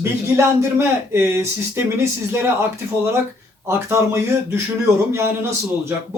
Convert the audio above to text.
Bilgilendirme sistemini sizlere aktif olarak aktarmayı düşünüyorum. Yani nasıl olacak bu?